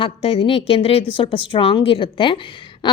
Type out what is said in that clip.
ಹಾಕ್ತಾಯಿದ್ದೀನಿ, ಏಕೆಂದರೆ ಇದು ಸ್ವಲ್ಪ ಸ್ಟ್ರಾಂಗ್ ಇರುತ್ತೆ.